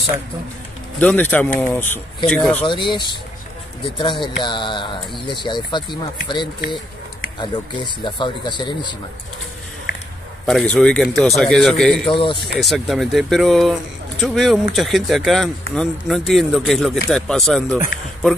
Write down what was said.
Exacto. ¿Dónde estamos, General chicos? Rodríguez, detrás de la iglesia de Fátima, frente a lo que es la fábrica Serenísima. Para que se ubiquen todos aquellos que... Todos. Exactamente, pero yo veo mucha gente acá, no entiendo qué es lo que está pasando. ¿Por